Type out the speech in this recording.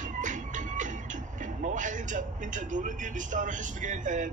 Ma waxay inta dowladdii dhistaan oo xisbigee?